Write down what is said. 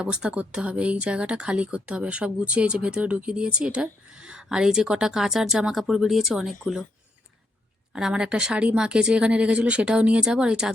ব্যবস্থা করতে হবে, এই জায়গাটা খালি করতে হবে। সব গুছিয়ে এই যে ভেতরে ঢুকিয়ে দিয়েছি এটা। আর এই যে কটা কাচার জামা কাপড় বেরিয়েছে অনেকগুলো। আর আমার একটা শাড়ি মা কেচে এখানে রেখেছিলো, সেটাও নিয়ে যাবো। আর এই চাদর।